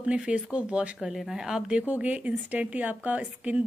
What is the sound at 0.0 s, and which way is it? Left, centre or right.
Speech, centre.